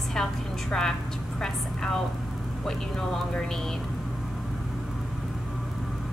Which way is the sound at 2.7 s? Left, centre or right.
Centre.